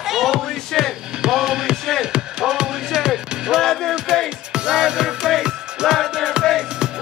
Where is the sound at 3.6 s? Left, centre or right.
Centre.